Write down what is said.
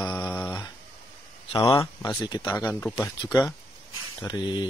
Sama masih kita akan rubah juga dari